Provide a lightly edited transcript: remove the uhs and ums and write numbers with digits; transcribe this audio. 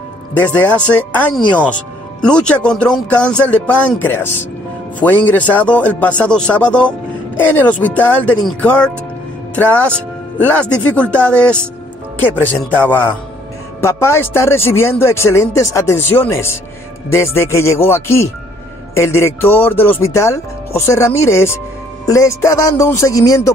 Desde hace años lucha contra un cáncer de páncreas. Fue ingresado el pasado sábado en el hospital del Incart tras las dificultades que presentaba. Papá está recibiendo excelentes atenciones desde que llegó aquí. El director del hospital, José Ramírez, le está dando un seguimiento.